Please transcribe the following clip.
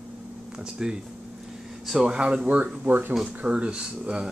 That's deep. So how did working with Curtis